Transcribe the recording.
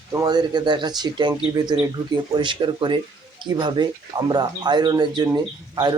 তোমাদেরকে দেখাচ্ছি ট্যাঙ্কির ভেতরে ঢুকে পরিষ্কার করে কিভাবে আমরা আয়রনের জন্যে আয়রন।